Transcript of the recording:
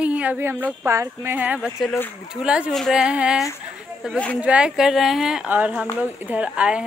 अभी हम लोग पार्क में हैं, बच्चे लोग झूला झूल रहे हैं, सब लोग एंजॉय कर रहे हैं और हम लोग इधर आए हैं।